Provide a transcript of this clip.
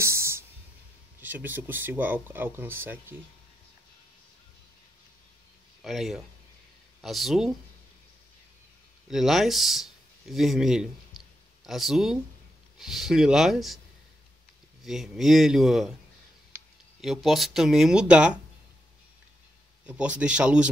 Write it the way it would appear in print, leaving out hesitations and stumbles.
Deixa eu ver se eu consigo alcançar aqui. Olha aí, ó. Azul, lilás, vermelho. Azul, lilás, vermelho. Eu posso também mudar. Eu posso deixar a luz.